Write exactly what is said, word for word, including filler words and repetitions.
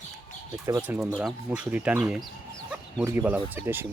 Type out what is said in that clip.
দেখতে পাচ্ছেন বন্ধুরা, মুসুরি টানিয়ে মুরগি পালা হচ্ছে, দেশি।